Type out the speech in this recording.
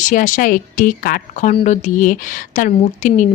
আসা একটি কাঠখণ্ড দিয়ে তার মূর্তি।